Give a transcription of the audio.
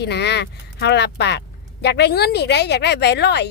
นะ เฮารับปาก อยากได้เงินอีกได้ อยากได้ใบร้อย